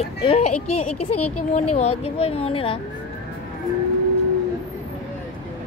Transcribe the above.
Iki sing iki muni wae, iki kowe muni lah.